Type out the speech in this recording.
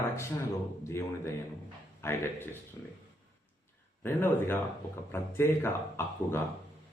రక్షణలో దేవుని దయను హైలైట్ చేస్తుంది. రెండవదిగా ఒక ప్రత్యేక హక్కుగా.